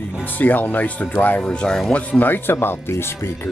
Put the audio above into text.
You can see how nice the drivers are. And what's nice about these speakers